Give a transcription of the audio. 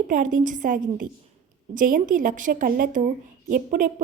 ప్రార్థించసాగింది. జయంతి లక్ష కళ్ళతో ఎప్పుడెప్పుడు.